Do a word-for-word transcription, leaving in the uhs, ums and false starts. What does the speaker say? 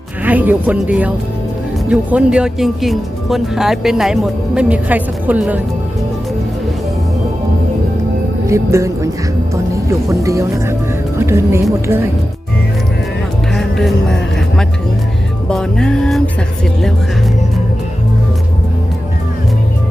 หายอยู่คนเดียว อยู่คนเดียวจริง ๆ คนหายไปไหนหมด ไม่มีใครสักคนเลย รีบเดินก่อนค่ะ ตอนนี้อยู่คนเดียวนะคะเขาเดินหนีหมดเลย ระหว่างทางเดินมาค่ะ มาถึงบ่อน้ำศักดิ์สิทธิ์แล้วค่ะ